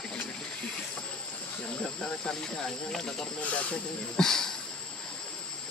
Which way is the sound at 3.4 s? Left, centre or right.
Left.